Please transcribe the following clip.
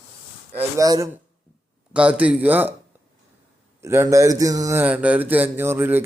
എല്ലാവരും കാത്തിരിക്കുക. 2000-ൽ നിന്ന് 2500-ലേക്ക്.